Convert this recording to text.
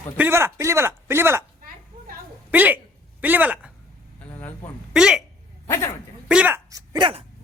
ಪಿಲ್ಲಿ ಬಲ, ಪಿಲ್ಲಿ ಬಲ, ಪಿಲ್ಲಿ ಬಲ, ಪಿಲ್ಲಿ ಪಿಲ್ಲಿ ಬಲ, ಪಿಲ್ಲಿ ಪಿಲ್ಲಿ ಬಲ ಇಡಲ್ಲ.